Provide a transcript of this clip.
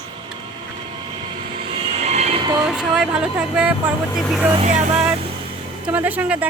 তো সবাই ভালো থাকবে, পরবর্তী ভিডিওতে আবার তোমাদের সঙ্গে দেখা।